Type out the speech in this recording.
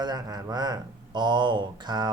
ก็จะอ่านว่า all cow.